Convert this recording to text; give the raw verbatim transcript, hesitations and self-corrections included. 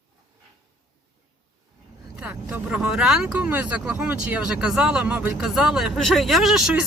Так, доброго ранку. Ми з Оклахоми, чи я вже казала, мабуть, казала, я вже, я вже щось.